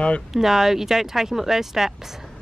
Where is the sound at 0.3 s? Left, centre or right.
Centre.